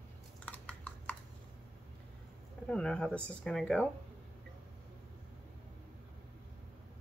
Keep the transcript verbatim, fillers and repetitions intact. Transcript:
I don't know how this is gonna go.